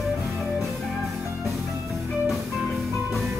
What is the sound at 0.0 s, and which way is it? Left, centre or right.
Music, centre.